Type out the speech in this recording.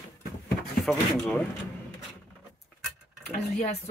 sich verrücken soll. Also hier hast du